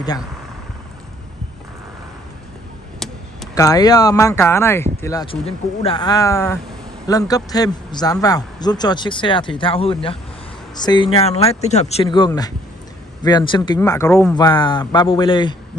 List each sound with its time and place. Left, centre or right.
3.0 s speech: centre